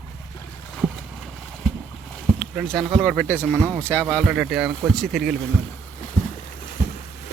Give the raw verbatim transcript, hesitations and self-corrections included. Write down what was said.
Friends, వెనకాల కూడా పెట్టేసాం మనం. చేప ఆల్రెడీ అటు వెనక్కి వచ్చి తిరిగి వెళ్ళిపోయింది మళ్ళీ.